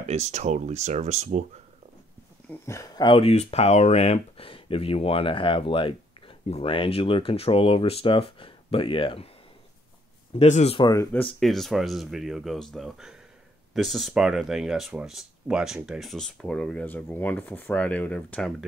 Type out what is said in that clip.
Is totally serviceable. I would use PowerAmp if you want to have like granular control over stuff. But yeah, this is it as far as this video goes though. This is Sparta. Thank you guys for watching. Thanks for the support. Hope you guys have a wonderful Friday, whatever time of day.